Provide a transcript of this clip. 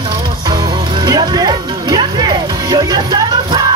やってやっていよいよスタート。